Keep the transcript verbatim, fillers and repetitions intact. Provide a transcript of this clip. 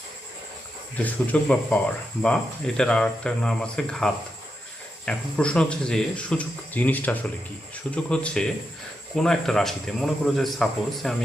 এটা সূচক বা পাওয়ার, বা এটার আর একটা নাম আছে ঘাত। এখন প্রশ্ন হচ্ছে যে সূচক জিনিসটা আসলে কি? সূচক হচ্ছে কোনো একটা রাশিতে, মনে করো যে সাপোজ আমি।